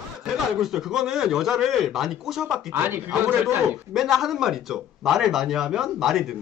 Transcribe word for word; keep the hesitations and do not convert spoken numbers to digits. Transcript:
제가 알고 있어요. 그거는 여자를 많이 꼬셔봤기 때문에. 아니, 그건 아무래도 절대 아니에요. 맨날 하는 말 있죠. 말을 많이 하면 말이 는다.